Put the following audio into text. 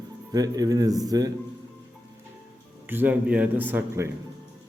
ve evinizde güzel bir yerde saklayın.